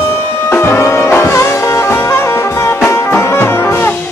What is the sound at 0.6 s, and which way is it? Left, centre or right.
Music, left.